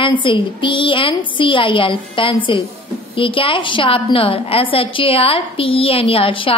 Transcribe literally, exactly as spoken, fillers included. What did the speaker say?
Pencil, P E N C I L, pencil. ये क्या है? Sharpener, S H A R P E N E R.